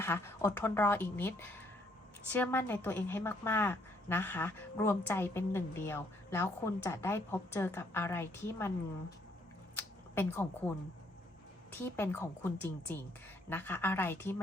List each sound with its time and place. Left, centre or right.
0.0 s a woman's voice: centre
9.7 s a sound: centre
11.8 s a woman's voice: centre